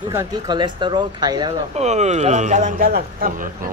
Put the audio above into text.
你看佢 cholesterol 大了咯。Jalan jalan jalan, come.